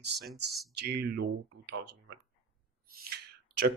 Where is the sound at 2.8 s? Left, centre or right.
Right.